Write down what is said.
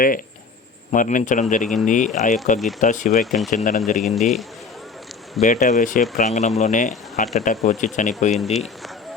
మరణించడం జరిగింది. ఆ యొక్క గిత్త శివైక్యం చెందడం జరిగింది. బేటా వేసే ప్రాంగణంలోనే హార్ట్ అటాక్ వచ్చి చనిపోయింది.